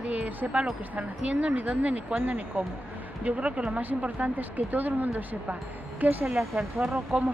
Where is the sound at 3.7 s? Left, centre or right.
Right.